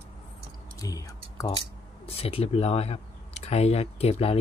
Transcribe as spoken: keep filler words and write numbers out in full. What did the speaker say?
นี่ครับก็เสร็จเรียบร้อยครับ ใครจะเก็บรายละ